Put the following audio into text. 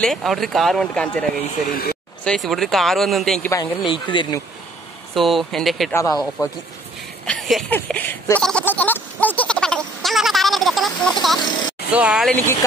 അവിടെ ഒരു കാർ കൊണ്ട് കാണിച്ചു തരാം ഗൈസ് ഒരു മിനിറ്റ്. സോ ഇവിടെ ഒരു കാർ വന്ന് നിന്നിട്ട് എനിക്ക് ഭയങ്കര ലേറ്റ് തരുന്നു. സോ എന്റെ ഹെഡ് അതാ ഓഫാക്കി. സോ ആളെനിക്ക്.